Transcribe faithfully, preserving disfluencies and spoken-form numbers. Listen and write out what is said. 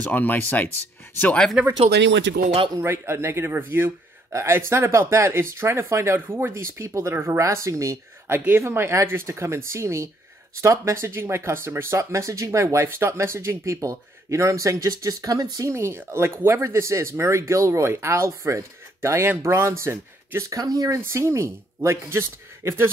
On my sites. So I've never told anyone to go out and write a negative review. Uh, it's not about that. It's trying to find out who are these people that are harassing me. I gave them my address to come and see me. Stop messaging my customers. Stop messaging my wife. Stop messaging people. You know what I'm saying? Just, just come and see me. Like whoever this is, Mary Gilroy, Alfred, Diane Bronson. Just come here and see me. Like, just if there's